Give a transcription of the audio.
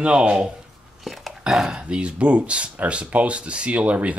No, these boots are supposed to seal everything.